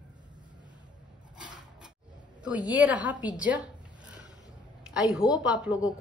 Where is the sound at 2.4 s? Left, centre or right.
Centre.